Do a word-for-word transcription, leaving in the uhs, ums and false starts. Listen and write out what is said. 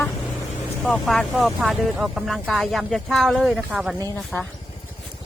พ่อควานก็พาเดินออกกำลังกายยามเช้าเลยนะคะ วันนี้นะคะ